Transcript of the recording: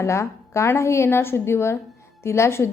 का नाही येणार शुद्धीवर? तिला.